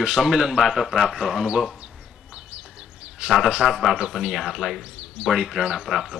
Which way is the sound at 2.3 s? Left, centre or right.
Right.